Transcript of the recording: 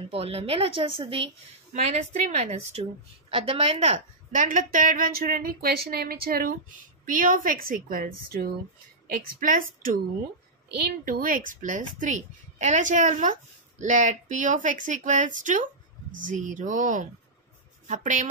Polynomial వచ్చేస్తుంది. -3 -2. అర్థమైందా? దాంట్లో థర్డ్ వన్ చూడండి, క్వశ్చన్ ఏమి ఇచ్చారు? P of x equals to x plus 2 into x plus 3. ఎలా చేయాలమ్మా? Let p of x equals to 0. అప్పుడేమో.